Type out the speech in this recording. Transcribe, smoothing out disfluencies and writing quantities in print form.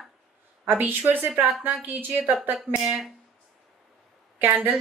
अब ईश्वर से प्रार्थना कीजिए, तब तक मैं कैंडल।